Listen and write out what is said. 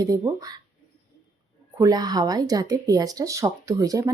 দেবো খোলা হাওয়ায়, যাতে পেঁয়াজটা শক্ত হয়ে যায়। মানে।